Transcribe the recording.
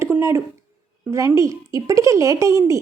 పట్టుకున్నాడు. రండి, ఇప్పటికే లేట్ అయ్యింది.